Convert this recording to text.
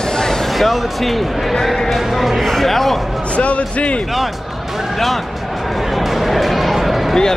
Sell the team. Sell them. Sell the team. We're done. We're done. We got